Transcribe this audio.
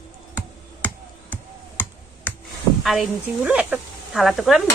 আর এই লুচিগুলো একটা থালাতে করে আমি।